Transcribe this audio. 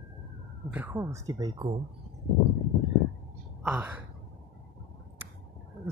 Vrcholosti bejku. A.